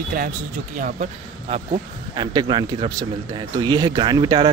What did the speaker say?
Clamps जो कि यहाँ पर आपको एमटेक ब्रांड की तरफ से मिलते हैं। तो ये है ग्रैंड विटारा।